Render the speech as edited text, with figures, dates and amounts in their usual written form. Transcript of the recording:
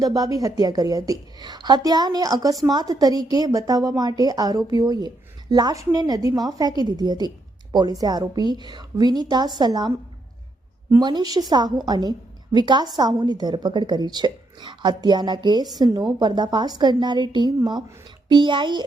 દબાવી હત્યા કરી હતી. હત્યાને અકસ્માત તરીકે બતાવવા માટે આરોપીઓએ લાશને નદીમાં ફેંકી દીધી હતી. પોલીસે આરોપી વિનીતા સલામ, મનીષ સાહુ અને વિકાસ સાહુની ધરપકડ કરી છે. હત્યાના કેસનો પર્દાફાશ કરનારી ટીમમાં પીઆઈ.